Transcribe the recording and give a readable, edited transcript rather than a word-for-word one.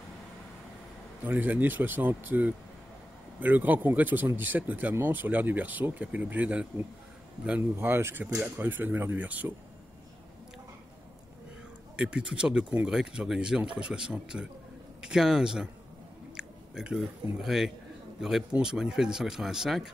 Dans les années 60, le grand congrès de 77 notamment sur l'ère du Verseau, qui a fait l'objet d'un ouvrage qui s'appelle Aquarius, la nouvelle ère du Verseau. Et puis toutes sortes de congrès qui sont organisés entre 75, avec le congrès de réponse au manifeste des 185.